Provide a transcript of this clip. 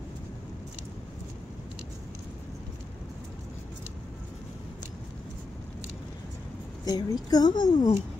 There we go.